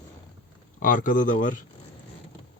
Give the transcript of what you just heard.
Arkada da var.